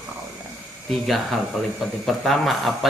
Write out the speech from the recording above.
Tiga hal paling penting. Pertama, apa